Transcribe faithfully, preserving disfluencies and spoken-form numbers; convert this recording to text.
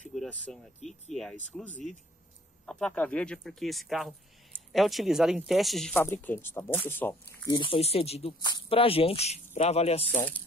Configuração aqui, que é a Exclusive. A placa verde é porque esse carro é utilizado em testes de fabricantes, tá bom, pessoal? E ele foi cedido pra gente, pra avaliação.